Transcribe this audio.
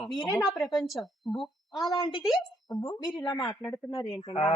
మీరే నా ప్రపంచం. అలాంటిది మీరు ఇలా మాట్లాడుతున్నారు ఏంటండి?